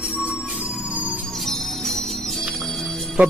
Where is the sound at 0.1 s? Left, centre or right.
Right.